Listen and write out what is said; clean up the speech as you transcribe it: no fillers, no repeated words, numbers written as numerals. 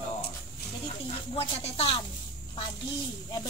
Jadi buat catatan padi,